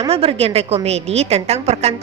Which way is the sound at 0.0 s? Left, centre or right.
Right.